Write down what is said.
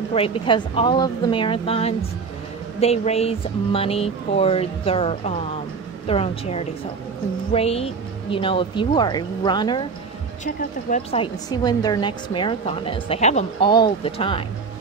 Great, because all of the marathons, they raise money for their own charity. So great, you know, if you are a runner, check out their website and see when their next marathon is. They have them all the time.